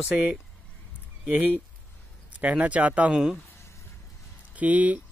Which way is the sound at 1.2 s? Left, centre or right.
Right.